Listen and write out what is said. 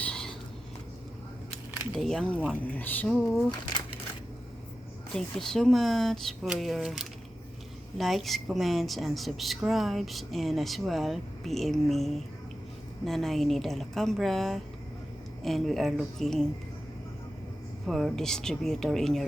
The young one. So thank you so much for your likes, comments, and subscribes, and as well PM me, Nanay Nida Lacambra, and we are looking for distributor in your